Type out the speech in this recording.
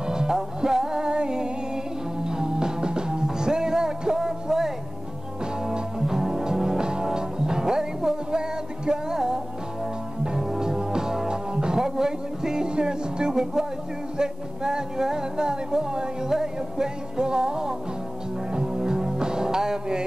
I'm crying, sitting on a cornflake, waiting for the van to come. Corporation t-shirt, stupid bloody Tuesday, man, you had a naughty boy, you let your face prolong. I am the